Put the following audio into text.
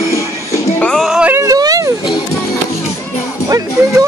Oh, what is doing? What is he doing?